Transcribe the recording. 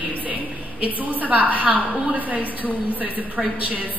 Using. It's also about how all of those tools, those approaches,